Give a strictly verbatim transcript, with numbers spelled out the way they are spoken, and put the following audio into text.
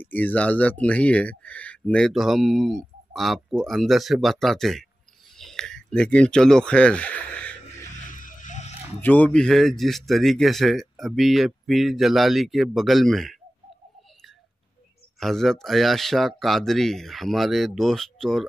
इजाज़त नहीं है, नहीं तो हम आपको अंदर से बताते। लेकिन चलो खैर, जो भी है, जिस तरीके से अभी ये पीर जलाली के बगल में हज़रत अयाज शाह कादरी हमारे दोस्त और।